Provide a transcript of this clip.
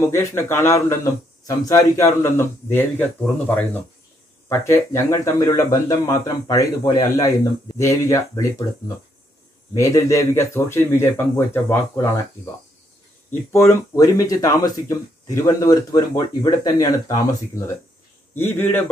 മുകേഷിനെ കാണാറുണ്ടെന്നും സംസാരിക്കാറുണ്ടെന്നും ദേവിക തുറന്നു പറയുന്നു. പക്ഷേ ഞങ്ങൾ തമ്മിലുള്ള ബന്ധം മാത്രം പഴയതുപോലെ അല്ല എന്നും ദേവിക വെളിപ്പെടുത്തുന്നു. മേതിൽ ദേവിക സോഷ്യൽ മീഡിയ പങ്കുവച്ച വാക്കുകളാണ് ഇവ. ഇപ്പോഴും ഒരുമിച്ച് താമസിക്കും. തിരുവനന്തപുരത്ത് വരുമ്പോൾ ഇവിടെ തന്നെയാണ് താമസിക്കുന്നത്. ഈ വീട്.